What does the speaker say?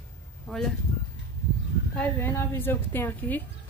Olha. Tá vendo a visão que tem aqui?